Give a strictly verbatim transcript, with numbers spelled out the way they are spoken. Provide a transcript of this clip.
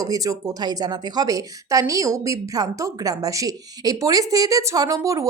অভিযোগ কোথায় জানাতে হবে তা নিয়েও বিভ্রান্ত গ্রামবাসী। এই পরিস্থিতিতে ছ নম্বর।